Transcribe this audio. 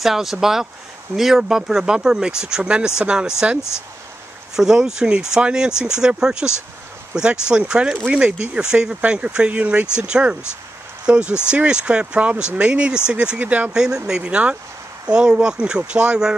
Thousand mile, near bumper to bumper, makes a tremendous amount of sense. For those who need financing for their purchase, with excellent credit, we may beat your favorite bank or credit union rates and terms. Those with serious credit problems may need a significant down payment, maybe not. All are welcome to apply right.